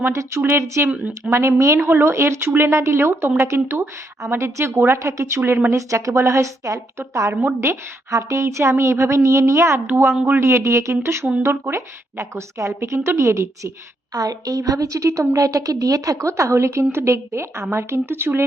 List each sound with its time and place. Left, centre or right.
0.1 s a woman's voice: right
0.9 s speech: centre
1.3 s a woman's voice: right
1.9 s a woman's voice: right
14.1 s a woman's voice: right